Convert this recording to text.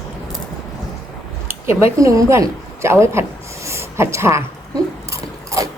เก็บไว้ครึ่งนึงเพื่อนจะเอาไว้ผัดชา